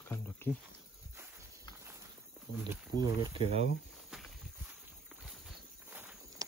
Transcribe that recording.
Buscando aquí donde pudo haber quedado.